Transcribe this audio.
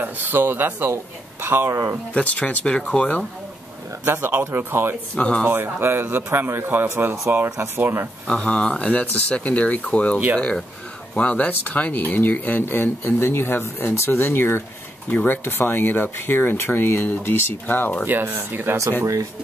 So that's the power. That's transmitter coil? Yeah. That's the outer coil, the primary coil for our transformer. And that's the secondary coil there. Wow, that's tiny. And then you have, and so then you're rectifying it up here and turning it into DC power. Yes, exactly.